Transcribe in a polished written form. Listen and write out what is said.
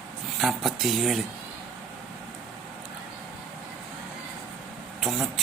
47. 90.